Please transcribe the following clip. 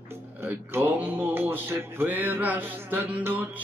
Como si fuera esta noche.